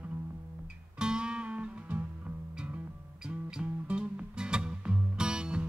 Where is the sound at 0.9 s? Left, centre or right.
Centre.